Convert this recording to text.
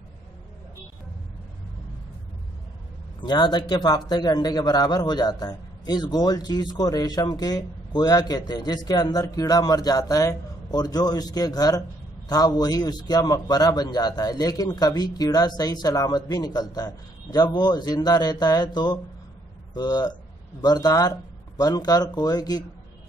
यहाँ तक कि फाख्ते के अंडे के बराबर हो जाता है। इस गोल चीज़ को रेशम के कोया कहते हैं, जिसके अंदर कीड़ा मर जाता है और जो इसके घर था वही उसका मकबरा बन जाता है। लेकिन कभी कीड़ा सही सलामत भी निकलता है। जब वो ज़िंदा रहता है तो बरदार बनकर कोए की।